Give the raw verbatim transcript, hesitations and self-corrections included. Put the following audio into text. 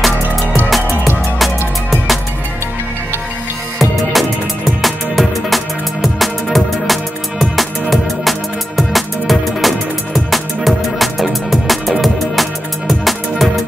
(no speech)